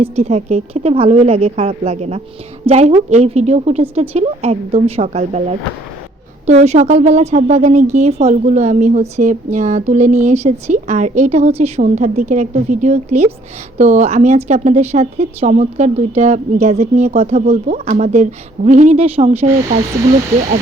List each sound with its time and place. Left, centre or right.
0.0 s a woman's voice: right